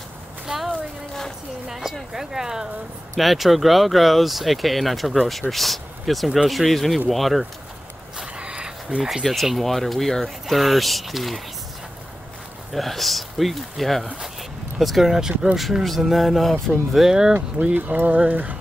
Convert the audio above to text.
Now we're gonna go to Natural Grow Grows. Natural Grow Grows, aka Natural Grocers. Get some groceries. We need water. We need to get some water. We are thirsty. Yes. Yeah. Let's go to Natural Grocers, and then from there we are